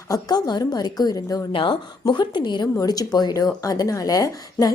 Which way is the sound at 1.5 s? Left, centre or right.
Left.